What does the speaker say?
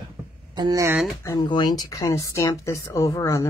And then I'm going to kind of stamp this over on the